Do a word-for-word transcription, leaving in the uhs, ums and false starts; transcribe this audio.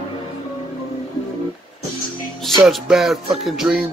Such bad fucking dreams.